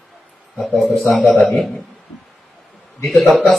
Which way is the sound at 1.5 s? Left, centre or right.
Centre.